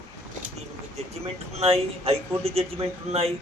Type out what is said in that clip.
దీనికి జడ్జిమెంట్లు ఉన్నాయి, హైకోర్టు జడ్జిమెంట్లు ఉన్నాయి.